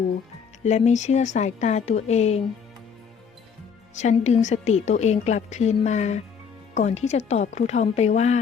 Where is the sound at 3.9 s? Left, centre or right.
Left.